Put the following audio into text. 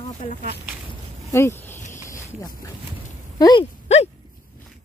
Mga palaka. Ay. Yak. Ay! Ay!